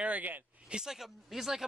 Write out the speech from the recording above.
Again. He's like a